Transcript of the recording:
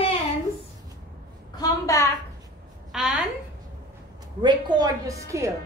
Hands, come back and record your skill.